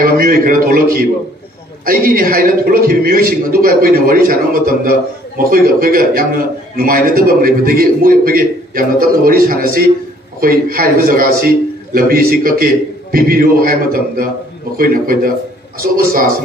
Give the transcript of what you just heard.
ꯃꯤꯑꯣꯏ ꯈꯔ ꯊꯣꯛꯂꯛꯈꯤꯕ꯫ ꯑꯩꯒꯤꯅꯤ ꯍꯥꯏꯅ ꯊꯣꯛꯂꯛꯈꯤꯕ ꯃꯤꯑꯣꯏꯁꯤꯡ ꯑꯗꯨꯒ ꯑꯩꯈꯣꯏꯅ ꯋꯥꯔꯤ ꯁꯥꯟꯅꯕ ꯃꯇꯝꯗ ꯃꯈꯣꯏꯒ ꯑꯩꯈꯣꯏꯒ ꯌꯥꯝꯅ ꯅꯨꯡꯉꯥꯏꯅꯗꯕ ꯑꯃ ꯂꯩꯕꯗꯒꯤ ꯃꯣꯏ ꯑꯩꯈꯣꯏꯒꯤ ꯌꯥꯝꯅ ꯇꯞꯅ ꯋꯥꯔꯤ ꯁꯥꯟꯅꯁꯤ, ꯑꯩꯈꯣꯏ ꯍꯥꯏꯔꯤꯕ ꯖꯒꯥꯁꯤ ꯂꯝꯕꯤꯁꯤ ꯀꯛꯀꯦ ꯄꯤꯕꯤꯌꯣ ꯍꯥꯏꯕ ꯃꯇꯝꯗ ꯃꯈꯣꯏꯅ ꯑꯩꯈꯣꯏꯗ ꯑꯆꯧꯕ ꯆꯥꯔꯖ꯫